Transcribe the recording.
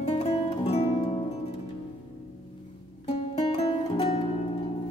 (no speech)